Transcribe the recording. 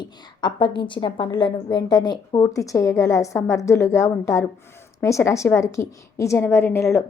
అప్పగించిన పనులను వెంటనే పూర్తి చేయగల సమర్థులుగా ఉంటారు. మేషరాశి వారికి ఈ జనవరి నెలలో.